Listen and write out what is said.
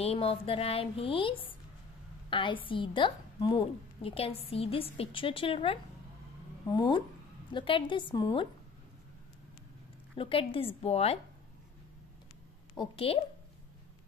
Name of the rhyme is I See the Moon. You can see this picture, children. Moon. Look at this moon. Look at this boy. Okay.